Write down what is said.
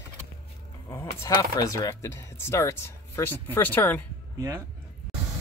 Well, it's half resurrected. It starts. First turn. Yeah.